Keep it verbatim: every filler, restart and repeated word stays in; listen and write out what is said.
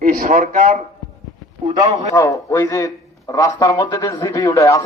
এই সরকার উদাও হয়ে ওই যে রাস্তার মধ্যে যে জিপি উঠায়।